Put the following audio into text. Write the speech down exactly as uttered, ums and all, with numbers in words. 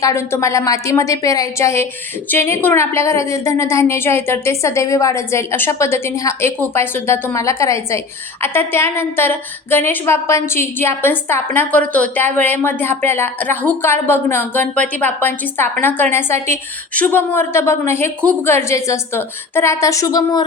काढून तुम्हाला मातीमध्ये पेरायचे आहे, जेणेकरून आपल्या घरातील धनधान्य जे आहे तर ते सदैव वाढत जाईल. अशा पद्धतीने हा एक उपायसुद्धा तुम्हाला करायचा आहे. आता त्यानंतर गणेश बाप्पांची जी आपण स्थापना करतो त्या वेळेमध्ये आपल्याला राहू काळ बघणं, गणपती बाप्पांची स्थापना करण्यासाठी शुभ मुहूर्त बघणं हे खूप गरजेचं असतं. तर आता शुभ मुहूर्त.